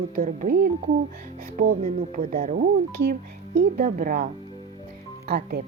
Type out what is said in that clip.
Торбинку, сповнену подарунків і добра. А тепер